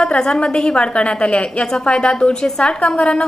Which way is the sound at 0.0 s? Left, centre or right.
Centre.